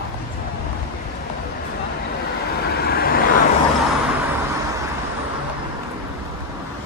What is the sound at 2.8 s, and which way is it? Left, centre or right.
Vehicle, left.